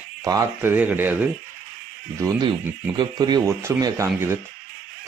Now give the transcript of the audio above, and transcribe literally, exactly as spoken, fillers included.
பார்த்ததே கிடையாது. இது வந்து மிகப்பெரிய ஒற்றுமையை காமிக்குது.